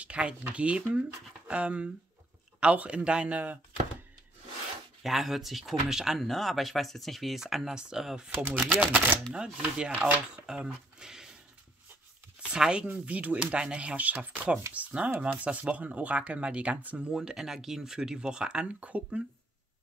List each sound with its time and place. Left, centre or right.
0.0 s speech: centre
5.0 s speech: centre
12.4 s speech: centre
17.1 s speech: centre